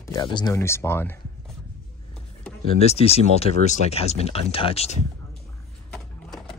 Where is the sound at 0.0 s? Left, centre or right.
Centre.